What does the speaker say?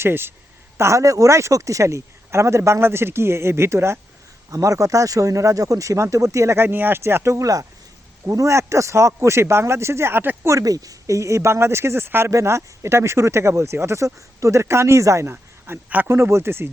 শেষ। তাহলে ওরাই শক্তিশালী, আর আমাদের বাংলাদেশের কি এই ভিতরা? আমার কথা, সৈন্যরা যখন সীমান্তবর্তী এলাকায় নিয়ে আসছে এতগুলা, কোনো একটা শখ কষে বাংলাদেশে যে অ্যাটাক করবেই, এই বাংলাদেশকে যে ছাড়বে না, এটা আমি শুরু থেকে বলছি, অথচ তোদের কানই যায় না। আমি এখনও বলতেছি।